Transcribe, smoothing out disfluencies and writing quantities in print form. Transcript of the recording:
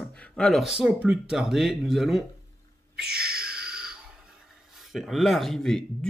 Alors, sans plus tarder, nous allons faire l'arrivée du